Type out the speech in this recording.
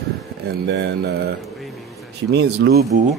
And then he meets Lu Bu.